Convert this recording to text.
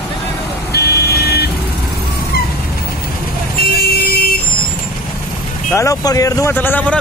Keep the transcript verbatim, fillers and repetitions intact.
साला ऊपर घेर दूंगा, चला जा पूरा।